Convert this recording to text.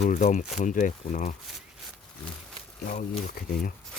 물 너무 건조했구나. 이렇게 되냐?